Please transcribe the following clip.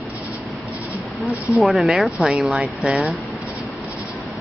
That's more than airplane lights there.